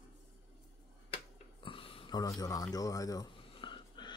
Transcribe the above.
有兩條爛咗喺度。